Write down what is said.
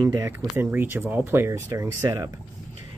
Deck within reach of all players during setup.